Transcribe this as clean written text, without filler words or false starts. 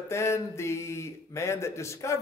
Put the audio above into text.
Then the man that discovered